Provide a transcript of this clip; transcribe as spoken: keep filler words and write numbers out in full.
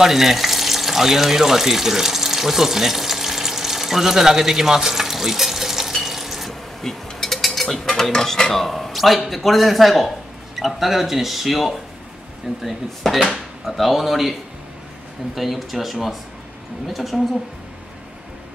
かりね、揚げの色がついてる。美味しそうですね。この状態で揚げていきます。はい。はい、はい、わかりました。はい、でこれでね、最後あったかいうちに塩全体に振って、あと青のり全体によく散らします。めちゃくちゃうまそう。